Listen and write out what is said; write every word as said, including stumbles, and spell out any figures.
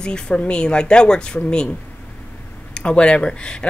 For me. Like, that works for me or whatever. And